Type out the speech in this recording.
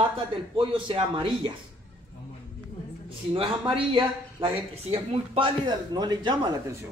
Patas del pollo sean amarillas. Si no es amarilla, la gente, si es muy pálida, no le llama la atención.